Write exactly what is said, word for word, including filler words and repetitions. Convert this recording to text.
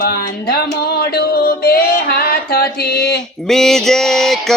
બંધ મોઢું બે હાથથી. બીજે.